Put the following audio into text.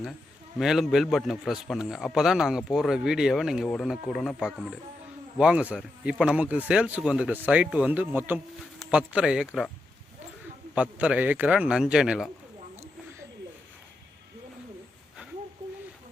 மேலும் பெல் பட்டனை ப்ரெஸ் பண்ணுங்கள். அப்போ தான் நாங்கள் போடுற வீடியோவை நீங்கள் உடனுக்குடனே பார்க்க முடியும். வாங்க சார், இப்போ நமக்கு சேல்ஸுக்கு வந்துக்கிற சைட்டு வந்து மொத்தம் 10.5 ஏக்கரா, 10.5 ஏக்கரா நஞ்சை நிலம்.